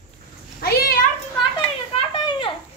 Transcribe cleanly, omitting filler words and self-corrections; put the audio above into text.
ஐயோ, யாருக்கும் காட்டாதீங்க காட்டாதீங்க.